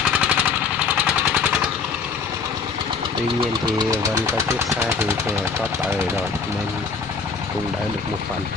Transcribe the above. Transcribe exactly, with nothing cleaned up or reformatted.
Tuy nhiên thì vẫn có chiếc xe thì có tới rồi nên cũng đỡ được một phần.